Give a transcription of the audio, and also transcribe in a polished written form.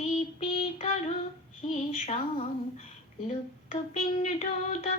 Peter Ishan লুপ্তপিণ্ডোদক।